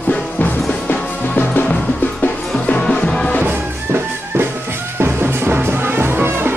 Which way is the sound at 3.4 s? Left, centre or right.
Right.